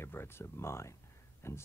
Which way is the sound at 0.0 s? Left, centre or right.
Left.